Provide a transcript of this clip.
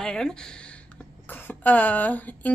Iron.